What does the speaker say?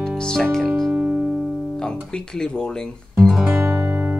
second. I'm quickly rolling.